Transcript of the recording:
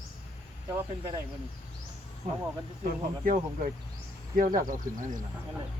แต่ว่าเป็นไปได้บ่นี่ เอาบอกกันซื่อๆ ตอนผมเกี่ยวผมก็เกี่ยวแล้วก็เอาขึ้นมานี่ล่ะ นั่นแหละ